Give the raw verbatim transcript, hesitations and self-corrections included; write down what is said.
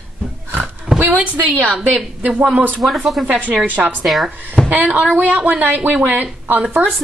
We went to the, um, the, the one most wonderful confectionery shops there. And on our way out one night, we went on the first